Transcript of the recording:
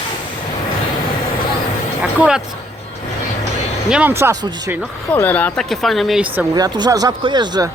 Akurat nie mam czasu dzisiaj, no cholera, takie fajne miejsce, mówię, ja tu rzadko jeżdżę.